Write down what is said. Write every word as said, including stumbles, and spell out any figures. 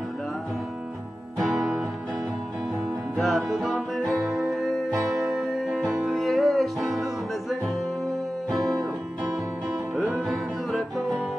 Minunat. Dar Tu, Doamne, Tu ești un Dumnezeu îndurător.